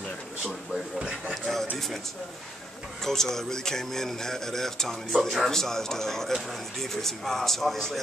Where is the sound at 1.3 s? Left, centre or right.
Centre.